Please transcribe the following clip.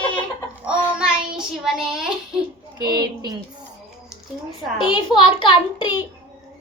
Oh my శివనే. K things. T for country.